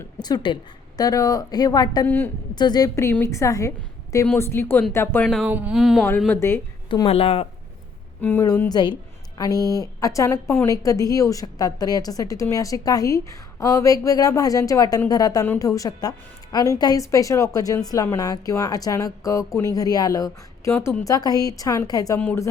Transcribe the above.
सुटेल. तर हे वाटणचं जे प्रीमिक्स आहे ते मोस्टली कोणत्या पण मॉलमध्ये तुम्हाला मिळून जाईल आणि अचानक पाहुणे कधीही येऊ शकतात, तर याच्यासाठी तुम्ही असे काही वेगवेगळ्या भाज्यांचे वाटण घरात आणून ठेवू शकता. आणि काही स्पेशल ऑकेजन्सला म्हणा किंवा अचानक कुणी घरी आलं किंवा तुमचा काही छान खायचा मूड.